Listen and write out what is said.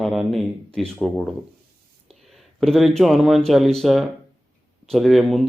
ఆహారాన్ని తీసుకోకూడదు. ప్రతినిత్యం హనుమాన్ చాలీసా చదివే ముందు.